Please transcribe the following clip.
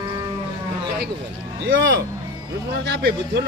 Iya. Wis kabeh betul.